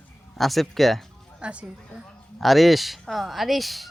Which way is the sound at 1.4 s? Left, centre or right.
Centre.